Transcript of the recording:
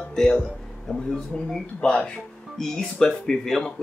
Tela. É uma resolução muito baixa. E isso para FPV é uma coisa.